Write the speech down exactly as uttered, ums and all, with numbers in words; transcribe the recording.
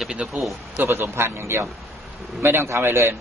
จะเป็นตัวผู้เพื่อผสมพันธุ์อย่างเดียว ไม่ต้องทำอะไรเลย